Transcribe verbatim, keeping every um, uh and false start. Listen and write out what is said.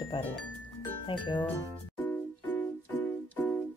பாருங்கள். Thank you.